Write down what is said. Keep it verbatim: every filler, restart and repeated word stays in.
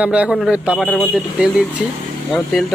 আমরা এখন ওই তাওয়াটার মধ্যে একটু তেল দিচ্ছি। এখন তেলটা।